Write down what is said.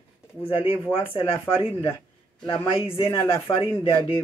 Vous allez voir, c'est la farine là. La maïzena, la farine de